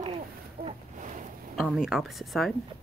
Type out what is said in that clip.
On the opposite side.